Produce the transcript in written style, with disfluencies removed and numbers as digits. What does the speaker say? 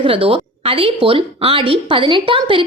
அதேபோல் ஆடி 18ஆம்.